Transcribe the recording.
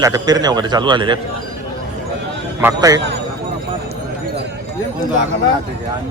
आता पेरण्या वगैरे चालू झालेले आहेत. मागताय.